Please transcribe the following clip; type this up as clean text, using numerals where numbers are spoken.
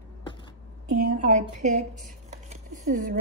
And I picked, this is